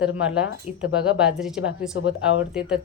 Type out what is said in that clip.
तर मला इथं बघा बाजरीची भाकरीसोबत आवडते तर.